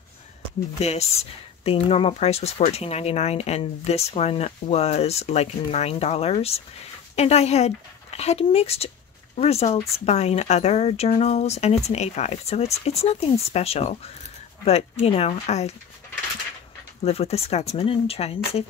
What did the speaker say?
This, the normal price was $14.99, and this one was like $9. And I had had mixed results buying other journals, and it's an A5, so it's nothing special. But, you know, I live with the Scotsman and try and save